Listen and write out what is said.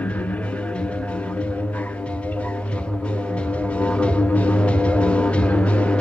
(no speech)